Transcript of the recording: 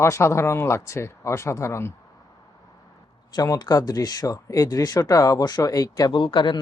অসাধারণ লাগছে, অসাধারণ, চমৎকার দৃশ্য। এই দৃশ্যটা অবশ্য এই কেবল কারের।